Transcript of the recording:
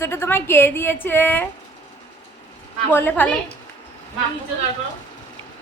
জুতোটা তোমায় কে দিয়েছে বলে ভালো। নিচে দাঁড় করো।